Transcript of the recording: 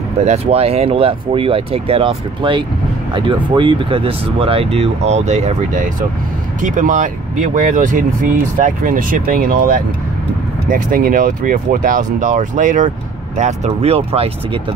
But that's why I handle that for you. I take that off your plate. I do it for you because this is what I do all day, every day. So keep in mind, be aware of those hidden fees, factor in the shipping and all that. And next thing you know, $3,000 or $4,000 later, that's the real price to get the